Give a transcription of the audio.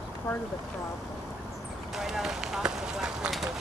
Part of the problem. Right out of the top of the blackberry bush.